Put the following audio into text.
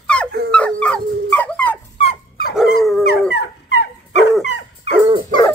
(no speech)